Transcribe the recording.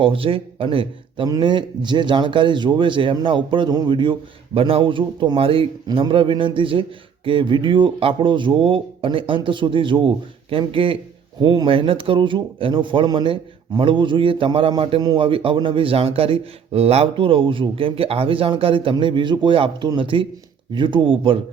પહોંચે અને તમને જે જાણકારી જોવે છે એમના ઉપર જ હું વિડીયો બનાવું છું. તો મારી નમ્ર વિનંતી છે કે વિડીયો આપણો જોવો અને અંત સુધી જોવો, કેમ કે હું મહેનત કરું છું એનું ફળ મને મળવું જોઈએ. તમારા માટે હું આવી અવનવી જાણકારી લાવતો રહું છું, કેમ કે આવી જાણકારી તમને બીજું કોઈ આપતું નથી યુટ્યુબ ઉપર.